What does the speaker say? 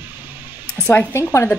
So I think one of the